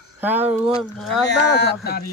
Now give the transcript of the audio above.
હા, આવતા રહો. તારી.